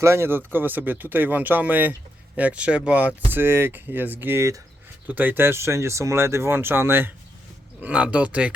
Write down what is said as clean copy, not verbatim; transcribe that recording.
Tlenie dodatkowe sobie tutaj włączamy, jak trzeba, cyk, jest git. Tutaj też wszędzie są LEDy włączane na dotyk.